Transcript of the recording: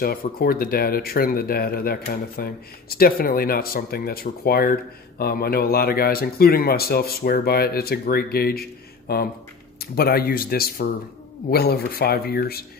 Stuff, record the data, trend the data, that kind of thing. It's definitely not something that's required. I know a lot of guys, including myself, swear by it. It's a great gauge, but I used this for well over 5 years.